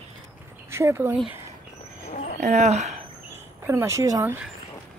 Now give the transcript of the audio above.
Trampoline. And putting my shoes on.